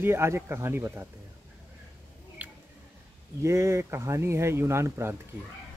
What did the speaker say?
चलिए आज एक कहानी बताते हैं। ये कहानी है यूनान प्रांत की।